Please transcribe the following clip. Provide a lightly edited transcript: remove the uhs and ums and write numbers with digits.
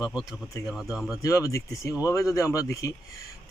বা পত্রপত্রিকার মাধ্যমে আমরা যেভাবে দেখতেছি, ওভাবে যদি আমরা দেখি।